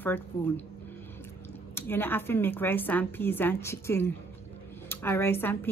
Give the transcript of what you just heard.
Comfort food. You nuh haffi mek rice and peas and chicken, or rice and peas.